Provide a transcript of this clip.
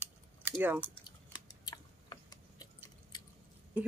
Yeah.